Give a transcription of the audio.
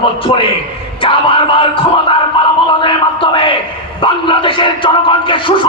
বছরে যারা বারবার ক্ষমতার পালাবদলের মাধ্যমে বাংলাদেশের জনগণকে শোষণ।